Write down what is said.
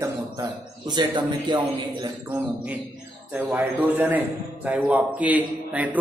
होता है, उस एटम में क्या होंगे, इलेक्ट्रॉन होंगे, चाहे वो हाइड्रोजन है, चाहे वो आपके नाइट्रोजन।